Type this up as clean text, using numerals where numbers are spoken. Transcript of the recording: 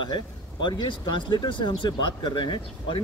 है और ये इस ट्रांसलेटर से हमसे बात कर रहे हैं और।